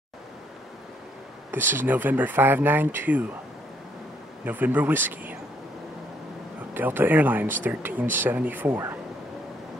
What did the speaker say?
This is November 592, November Whiskey, of Delta Airlines 1374.